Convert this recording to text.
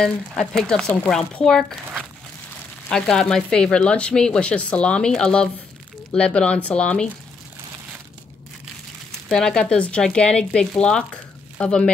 And I picked up some ground pork. I got my favorite lunch meat, which is salami. I love Lebanon salami. Then I got this gigantic big block of